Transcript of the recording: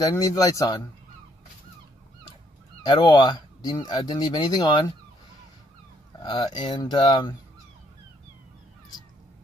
I didn't leave the lights on at all. I didn't leave anything on.